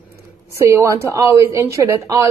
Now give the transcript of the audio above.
So you want to always ensure that all